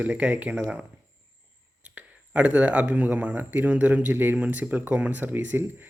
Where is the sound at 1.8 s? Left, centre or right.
Right.